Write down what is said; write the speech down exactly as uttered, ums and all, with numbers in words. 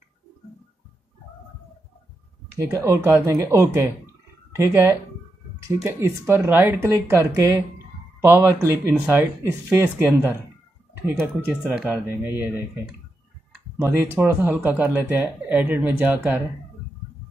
ठीक है, और कर देंगे ओके। ठीक है, ठीक है, इस पर राइट क्लिक करके power clip inside इस फेस के अंदर, ठीक है, कुछ इस तरह कर देंगे। ये देखें, मज़ीद थोड़ा सा हल्का कर लेते हैं एडिट में जाकर।